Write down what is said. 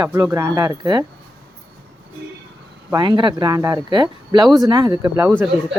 அவ்வளோ கிராண்டாக இருக்குது, பயங்கர கிராண்டாக இருக்குது. ப்ளவுஸ்னால் இதுக்கு ப்ளவுஸ் எப்படி இருக்குது?